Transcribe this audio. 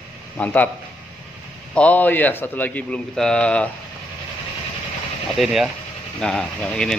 Mantap. Oh iya, satu lagi belum kita matiin ya. Nah, yang ini.